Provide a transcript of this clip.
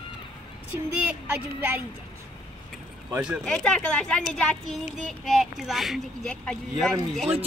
Şimdi acı biber yiyecek. Başla. Evet arkadaşlar, Necati yenildi ve cezasını çekecek. Acı biber yiyecek. Yarım yiyeceğim.